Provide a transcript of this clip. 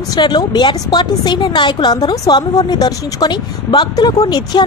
కౌన్సిలర్లు, BRS party senior నాయకులు అందరూ స్వామివారిని దర్శించుకుని భక్తులకు నిత్య